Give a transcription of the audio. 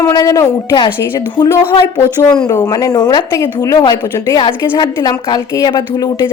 মনে হয় যেন উঠে আসে। এই যে ধুলো হয় প্রচণ্ড, মানে নোংরার থেকে ধুলো হয় প্রচণ্ড। এই আজকে ঝাড় দিলাম, কালকেই আবার ধুলো উঠে।